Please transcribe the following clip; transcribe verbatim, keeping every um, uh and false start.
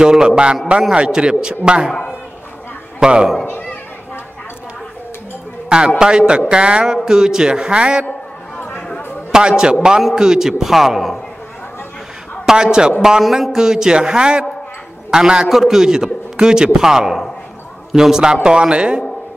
យល់ឲ្យបានដឹងហើយជ្រាបច្បាស់។ បើអតីតកាលគឺជាហេតុ បច្ចុប្បន្នគឺជាផល បច្ចុប្បន្នហ្នឹងគឺជាហេតុ អនាគតគឺជាគឺជាផល។ ញោមស្ដាប់តទេ?